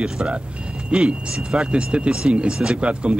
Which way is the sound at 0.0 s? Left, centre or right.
Centre.